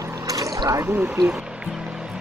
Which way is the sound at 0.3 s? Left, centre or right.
Right.